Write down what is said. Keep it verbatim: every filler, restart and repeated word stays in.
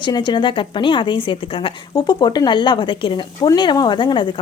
சின்ன சின்னதாக கட் பண்ணி அதையும் சேர்த்துக்கோங்க. உப்பு போட்டு நல்லா வதக்கிடுங்க. பொன்னிறமாக வதங்கினதுக்கு.